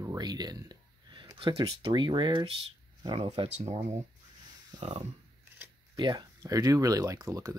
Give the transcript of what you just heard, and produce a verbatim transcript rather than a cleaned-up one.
Raiden. Looks like there's three rares. I don't know if that's normal. Um, but yeah, I do really like the look of